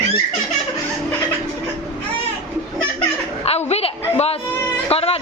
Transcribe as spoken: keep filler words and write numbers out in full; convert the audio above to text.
આ ઊભી રે, બસ કરવા.